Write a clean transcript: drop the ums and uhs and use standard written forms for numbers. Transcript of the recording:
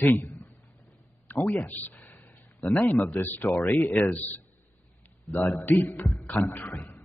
Team. Oh, yes. The name of this story is The Deep Country.